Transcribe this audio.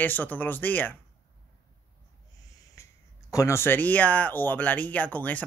Eso todos los días. Conocería o hablaría con esa